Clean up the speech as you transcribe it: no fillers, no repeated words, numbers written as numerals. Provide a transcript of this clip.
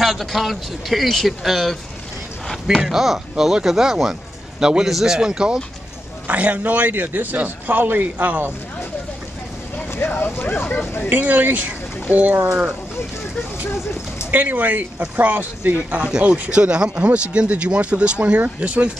Has a connotation of being. Ah, well, look at that one. Now, what is this one called? I have no idea. This is probably English or anyway across the ocean. So now, how much again did you want for this one here? This one's